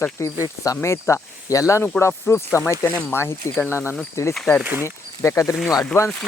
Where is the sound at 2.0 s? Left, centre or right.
Left.